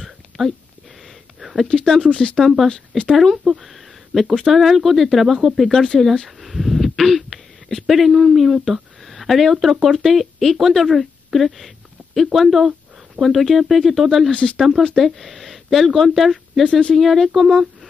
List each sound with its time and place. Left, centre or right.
0.4 s speech: centre
1.7 s speech: centre
2.4 s speech: centre
3.4 s a sound: centre
4.5 s speech: centre
6.2 s a sound: centre
7.8 s speech: centre